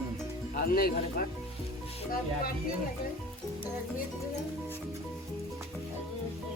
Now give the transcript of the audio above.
আর নেই ঘরে পাট।